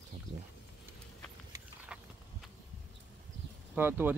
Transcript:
ชัดเลย เพราะตัว